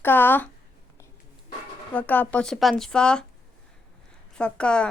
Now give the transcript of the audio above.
K. WK, proszę Państwa. WK.